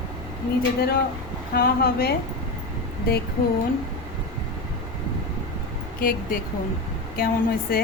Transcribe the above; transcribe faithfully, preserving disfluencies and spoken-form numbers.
নিজেদেরও খাওয়া হবে। দেখুন কেক, দেখুন কেমন হয়েছে।